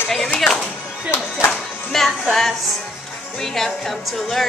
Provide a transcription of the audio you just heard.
Okay, here we go. Math class, we have come to learn.